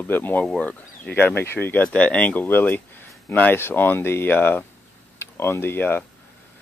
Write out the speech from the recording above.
Bit more work. You got to make sure you got that angle really nice on the.